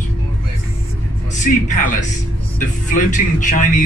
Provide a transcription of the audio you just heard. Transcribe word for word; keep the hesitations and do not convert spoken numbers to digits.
Sea Palace, the floating Chinese.